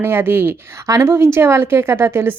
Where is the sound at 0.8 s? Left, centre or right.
Right.